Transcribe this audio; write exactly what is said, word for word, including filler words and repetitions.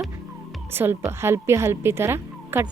ಸ್ವಲ್ಪ ಹಲ್ಪಿ ಹಲ್ಪಿ ಥರ. ಕಟ್.